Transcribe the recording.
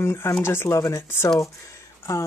I'm just loving it. So.